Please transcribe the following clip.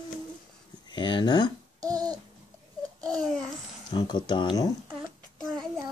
Anna. Anna. Uncle Donald. Uncle Donald.